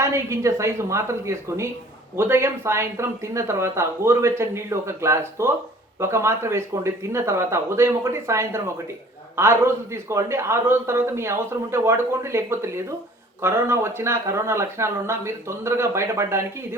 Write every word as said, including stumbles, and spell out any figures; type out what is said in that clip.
బఠానీ గింజ సైజు మాత్రలు తీసుకొని ఉదయం సాయంత్రం తిన్న తర్వాత గోరువెచ్చని నీళ్లు ఒక గ్లాస్తో ఒక మాత్ర వేసుకోండి. తిన్న తర్వాత ఉదయం ఒకటి, సాయంత్రం ఒకటి, ఆరు రోజులు తీసుకోవాలండి. ఆరు రోజుల తర్వాత మీ అవసరం ఉంటే వాడుకోండి, లేకపోతే లేదు. కరోనా వచ్చినా, కరోనా లక్షణాలు ఉన్నా మీరు తొందరగా బయటపడడానికి ఇది.